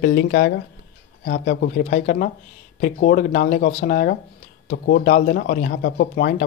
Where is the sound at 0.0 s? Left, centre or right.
Left.